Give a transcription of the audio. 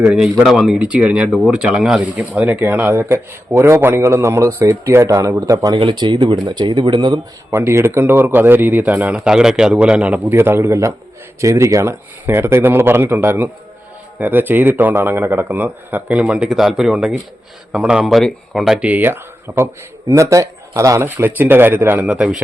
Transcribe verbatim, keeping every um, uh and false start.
കഴിഞ്ഞാൽ ഇവിടെ വന്ന് ഇടിച്ചു കഴിഞ്ഞാൽ ഡോർ ചളങ്ങാതിരിക്കും. അതിനൊക്കെയാണ്. അതൊക്കെ ഓരോ പണികളും നമ്മൾ സേഫ്റ്റി ആയിട്ടാണ് ഇവിടുത്തെ പണികൾ ചെയ്തു വിടുന്നത്. ചെയ്തു വിടുന്നതും വണ്ടി എടുക്കേണ്ടവർക്കും അതേ രീതിയിൽ തന്നെയാണ്. തകിടൊക്കെ അതുപോലെ തന്നെയാണ്. പുതിയ തകിടുകളെല്ലാം ചെയ്തിരിക്കുകയാണ്. നേരത്തെ ഇത് നമ്മൾ പറഞ്ഞിട്ടുണ്ടായിരുന്നു. നേരത്തെ ചെയ്തിട്ടുകൊണ്ടാണ് അങ്ങനെ കിടക്കുന്നത്. ആർക്കെങ്കിലും വണ്ടിക്ക് താല്പര്യമുണ്ടെങ്കിൽ നമ്മുടെ നമ്പർ കോൺടാക്റ്റ് ചെയ്യുക. അപ്പം ഇന്നത്തെ അതാണ് ക്ലച്ചിന്റെ കാര്യത്തിലാണ് ഇന്നത്തെ വിഷയം.